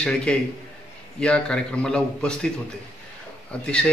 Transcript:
शेळके या कार्यक्रमाला उपस्थित होते. अतिशय.